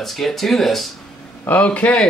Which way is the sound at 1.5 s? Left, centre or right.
Left.